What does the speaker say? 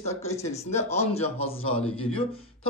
Dakika içerisinde anca hazır hale geliyor.